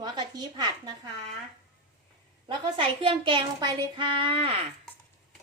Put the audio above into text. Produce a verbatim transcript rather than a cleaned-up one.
หัวกะทิผัดนะคะ แล้วก็ใส่เครื่องแกงลงไปเลยค่ะ